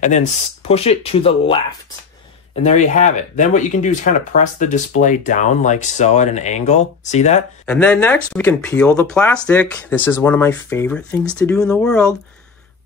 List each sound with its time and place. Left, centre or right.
0.7 s speech: centre
7.6 s speech: centre